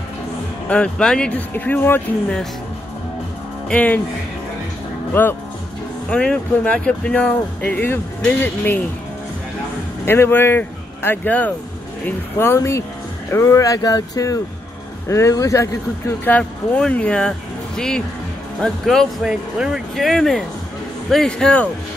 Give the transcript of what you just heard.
Spidey, just if you're watching this, and, well, I'm gonna put matchup to know, and you can visit me anywhere I go. You can follow me everywhere I go to. And I wish I could go to California, see my girlfriend, Winter German. Please help.